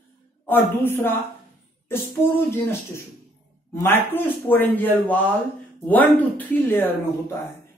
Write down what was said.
और दूसरा sporogenous tissue. Microsporangial wall 1 to 3 layer में होता है।